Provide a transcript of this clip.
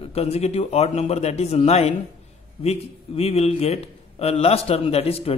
Consecutive odd number, that is 9, we will get a last term, that is